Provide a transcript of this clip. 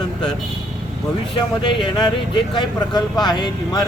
नंतर भविष्यामध्ये येणारे जे काही प्रकल्प आहेत, इमारती.